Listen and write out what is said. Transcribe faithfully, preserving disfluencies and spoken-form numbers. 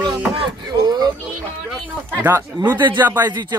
Da, nu degeaba îi zice.